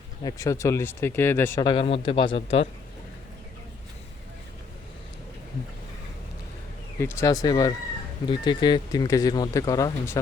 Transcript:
140 থেকে 150 টাকার মধ্যে বাজার দর। হিট চাষ এবার 2 থেকে 3 কেজির মধ্যে করা।